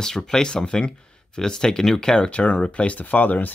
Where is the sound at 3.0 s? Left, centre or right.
Left.